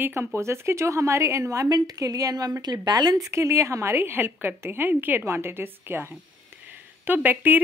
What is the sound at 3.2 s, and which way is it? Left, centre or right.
A woman's voice, right.